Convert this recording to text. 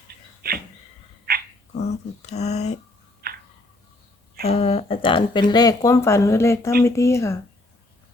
โค้งสุดท้าย อาจารย์เป็นเลขความฝันหรือเลขทำพิธีค่ะ